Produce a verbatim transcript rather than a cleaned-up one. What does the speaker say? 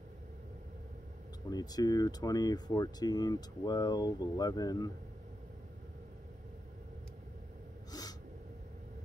twenty-two, twenty, fourteen, twelve, eleven.